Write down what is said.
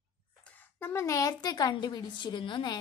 നമ്മൾ നേരത്തെ കണ്ടുപിടിച്ചിരുന്നു.